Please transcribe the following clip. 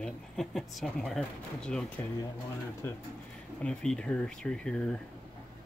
Somewhere, which is okay. I want to feed her through here.